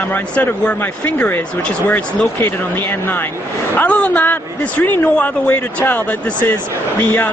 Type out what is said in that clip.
Instead of where my finger is, which is where it's located on the N9. Other than that, there's really no other way to tell that this is the